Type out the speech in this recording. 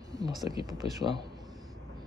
Mostra aqui pro pessoal.